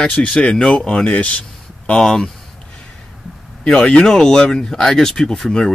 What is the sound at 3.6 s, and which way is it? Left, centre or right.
Speech, left.